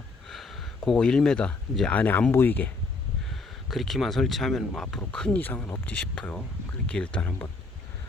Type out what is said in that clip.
그거 1m 이제 안에 안 보이게 그렇게만 설치하면 뭐 앞으로 큰 이상은 없지 싶어요. 그렇게 일단 한번.